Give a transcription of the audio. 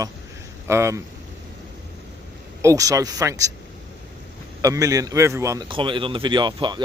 Also, thanks a million to everyone that commented on the video I put up the